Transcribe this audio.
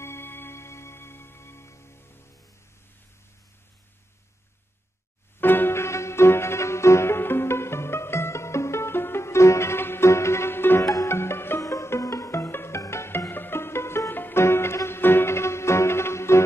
(no speech)